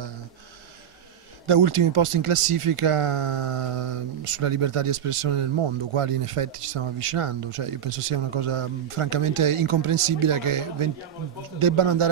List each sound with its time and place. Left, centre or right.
1.5 s speech: right